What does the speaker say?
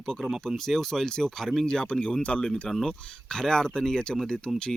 उपक्रम आपण save soil save farming जे आपण घेऊन चाललो आहे मित्रांनो, खऱ्या अर्थाने याच्यामध्ये तुमची.